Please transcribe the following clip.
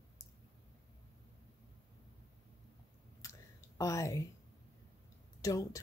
I don't.